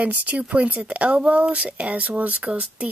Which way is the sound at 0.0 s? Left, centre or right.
Right.